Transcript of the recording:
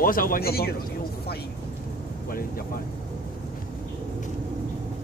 左手揾個波。呢啲原來幾好揮。喂，你入翻嚟。